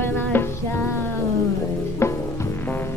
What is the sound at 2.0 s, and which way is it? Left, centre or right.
Music, left.